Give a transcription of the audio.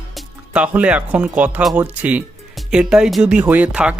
তাহলে এখন কথা হচ্ছে, এটাই যদি হয়ে থাকে।